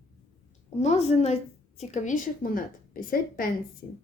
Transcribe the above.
Одна з найцікавіших монет 50 пенсів.